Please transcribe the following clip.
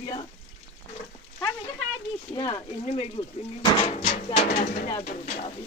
بیا. همین خردیش. نه، این نمی‌گوت، این لا.